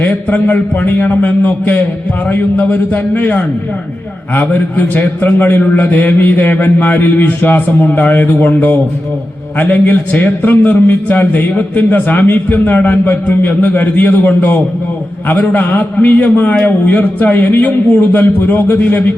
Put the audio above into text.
ക്ഷേത്രങ്ങൾ പണിയണമെന്നൊക്കെ പറയുന്നവർ തന്നെയാണ്. അവർക്ക് ക്ഷേത്രങ്ങളിലുള്ള ദേവീദേവന്മാരിൽ വിശ്വാസമുണ്ടായതുകൊണ്ടോ അല്ലെങ്കിൽ ക്ഷേത്രം നിർമ്മിച്ചാൽ ദൈവത്തിന്റെ സാമീപ്യം നേടാൻ പറ്റും എന്ന് കരുതിയത് കൊണ്ടോ അവരുടെ ആത്മീയമായ ഉയർച്ച ഇനിയും കൂടുതൽ പുരോഗതി.